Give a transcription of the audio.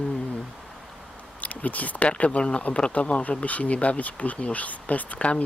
Wyciskarkę wolnoobrotową, żeby się nie bawić później już z pestkami.